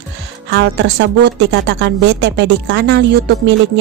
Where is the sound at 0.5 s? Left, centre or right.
Right.